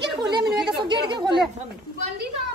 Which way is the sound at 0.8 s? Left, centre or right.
Centre.